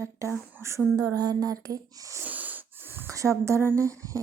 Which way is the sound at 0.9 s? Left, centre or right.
Right.